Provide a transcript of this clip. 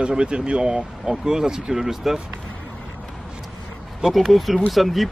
Jamais été remis en cause, ainsi que le staff. Donc on compte sur vous samedi.